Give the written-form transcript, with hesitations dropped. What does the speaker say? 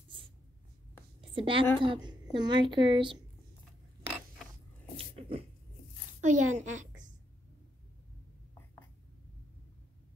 It's the bathtub, the markers. Oh yeah, an X.